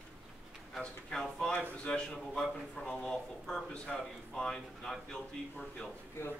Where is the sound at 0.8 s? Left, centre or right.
Centre.